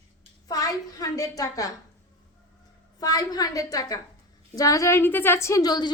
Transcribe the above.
500 টাকা, 500 টাকা। যারা যারা নিতে চাচ্ছেন জলদি।